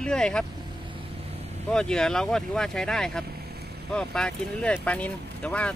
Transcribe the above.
รื่อยๆครับ ก็เหยื่อเราก็ถือว่าใช้ได้ครับ ก็ปลากินเรื่อยปลานิลแต่ว่า